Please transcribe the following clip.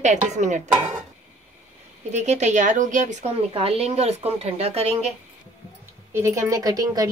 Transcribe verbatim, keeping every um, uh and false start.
पैंतीस मिनट तक। ये देखिए तैयार हो गया। अब इसको हम निकाल लेंगे और इसको हम ठंडा करेंगे। ये देखिए हमने कटिंग कर।